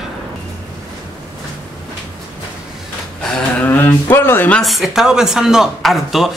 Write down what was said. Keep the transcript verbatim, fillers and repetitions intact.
Um, por lo demás, he estado pensando harto.